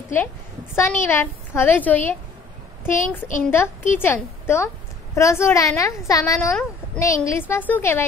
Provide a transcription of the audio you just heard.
એટલે શનિવાર. હવે જોઈએ things in the kitchen. તો રસોડાના સામાનોને ઇંગ્લિશમાં શું કહેવાય?